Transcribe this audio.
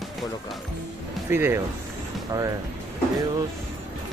Colocados. Fideos. A ver, fideos.